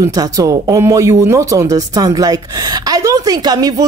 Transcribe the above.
At all. Omo, you will not understand. Like, I don't think I'm even